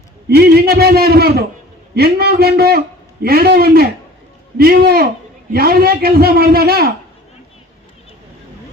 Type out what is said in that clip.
ಈ ಲಿಂಗಭೇದ ಇರಬಾರ್ದು. ಹೆಣ್ಣು ಗಂಡು ಎರಡೂ ಒಂದೇ. ನೀವು ಯಾವುದೇ ಕೆಲಸ ಮಾಡಿದಾಗ.